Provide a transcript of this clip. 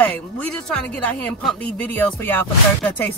We just trying to get out here and pump these videos for y'all for Tasty.